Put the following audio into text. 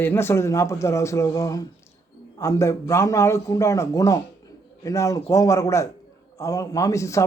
என்ன சொல்லுது 46வது ஸ்லோகம்? அந்த பிராமணாளுக்கு உண்டான குணம் என்ன? அவனுக்கு கோபம் வரக்கூடாது. அவன் மாமிசம்.